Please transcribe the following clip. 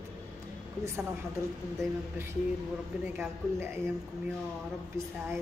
كل سنة وحضراتكم دايما بخير، وربنا يجعل كل أيامكم يا رب سعادة.